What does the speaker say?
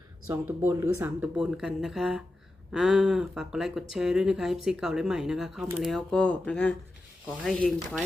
2 ตัวบนหรือ 3 ตัวบนกันนะคะ ฝากกดไลค์กดแชร์ด้วยนะคะ FC เก่าและใหม่นะคะ เข้ามาแล้วก็นะคะ ขอให้เฮงขอให้